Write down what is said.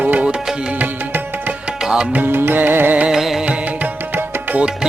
পথিক, আমি এক।